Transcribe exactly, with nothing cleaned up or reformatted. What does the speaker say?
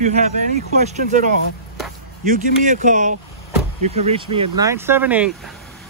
You have any questions at all, you give me a call. You can reach me at nine seven eight,